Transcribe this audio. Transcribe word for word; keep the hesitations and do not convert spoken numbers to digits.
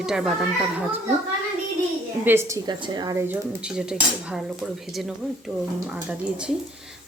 আর বাদামটা ভাজবো। বেশ ঠিক আছে। আর এই যে চিড়েটা একটু ভালো করে ভেজে নেবো, একটু আদা দিয়েছি।